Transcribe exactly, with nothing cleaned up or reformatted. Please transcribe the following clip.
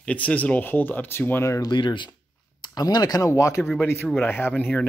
It says it'll hold up to one hundred liters. I'm gonna kinda walk everybody through what I have in here.